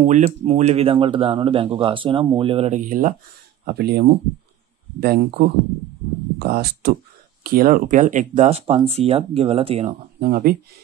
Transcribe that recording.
මූල්‍ය වියදම් වලට දාන්න ඕනේ බැංකු ගාස්තු. එහෙනම් මූල්‍ය වලට ගිහිල්ලා අපි ලියමු බැංකු ගාස්තු කියලා රුපියල් 1500ක් ගෙවලා තියෙනවා. දැන් අපි